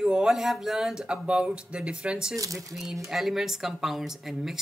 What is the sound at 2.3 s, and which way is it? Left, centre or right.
Speech, right.